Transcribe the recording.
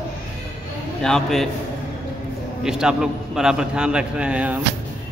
यहाँ पे स्टाफ लोग बराबर ध्यान रख रहे हैं हम।